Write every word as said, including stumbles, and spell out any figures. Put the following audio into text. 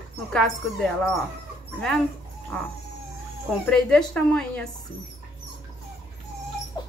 No casco dela, ó. Tá vendo? Ó. Comprei desse tamanho assim.